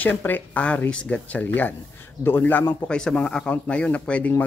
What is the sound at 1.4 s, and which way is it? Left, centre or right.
Speech, left.